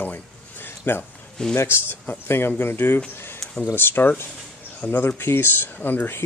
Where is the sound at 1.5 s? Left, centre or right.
Left.